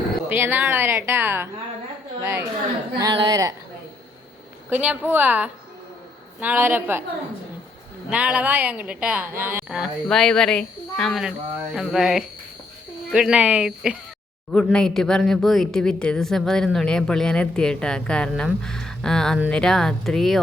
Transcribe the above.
പിന്നെ നാളെ വരാട്ടാ. ബൈ. നാളെ വരാം. കുഞ്ഞാ പോവാ, നാളെ വരപ്പ. നാളെ വാ അങ്ങോട്ട് ട്ടാ. ബൈ പറ. Bye, good night. Good night പറഞ്ഞ് പോയിട്ട് പിറ്റേ ദിവസം 11 മണിയായപ്പോൾ ഞാൻ എത്തിയേട്ടാ. കാരണം അന്ന് രാത്രി.